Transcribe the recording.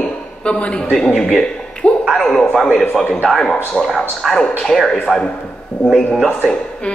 But money didn't you get? I don't know if I made a fucking dime off Slaughterhouse. I don't care if I made nothing.